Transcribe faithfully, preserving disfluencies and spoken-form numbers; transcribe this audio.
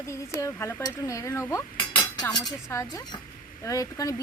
দিয়ে দিচ্ছি। এবার ভালো করে একটু নেড়ে নেবো চামচের সাহায্যে। এবার একটুখানি।